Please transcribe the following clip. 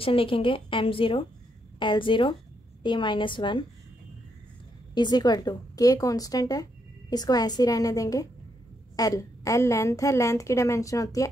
लिखेंगे m0 L0 t minus 1 is equal to k constant है, इसको ऐसे ही रहने देंगे। एल लेंथ है, लेंथ की डायमेंशन होती है।